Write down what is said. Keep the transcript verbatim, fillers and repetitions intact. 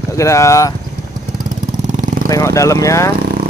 Kita tengok dalamnya.